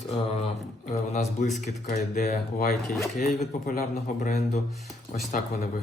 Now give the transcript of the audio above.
У нас блискітка йде YKK від популярного бренду. Ось так вони виглядають.